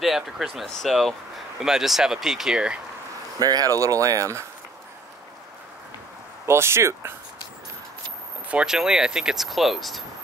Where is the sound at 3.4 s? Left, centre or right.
Right.